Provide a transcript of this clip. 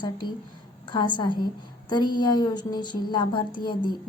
साठी खास आहे. तरी या योजनेची लाभार्थी यादी.